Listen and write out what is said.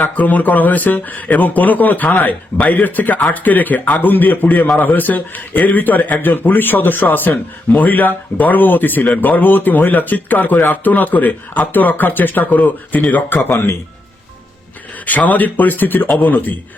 আক্রমণ করা হয়েছে এবং কোন কোন থানায় বাইরের থেকে আটকে রেখে আগুন দিয়ে পুড়িয়ে মারা হয়েছে। এর ভিতরে একজন পুলিশ সদস্য আছেন, মহিলা, গর্ভবতী ছিলেন। গর্ভবতী মহিলা চিৎকার করে আর্তনাদ করে আত্মরক্ষার চেষ্টা করেও তিনি রক্ষা পাননি। সামাজিক পরিস্থিতির অবনতি।